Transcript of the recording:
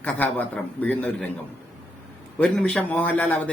കഥാപാത്രം വീഴുന്ന ഒരു രംഗമുണ്ട്. ഒരു നിമിഷം മോഹൻലാൽ.